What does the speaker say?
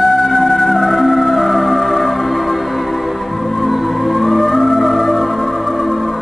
(no speech)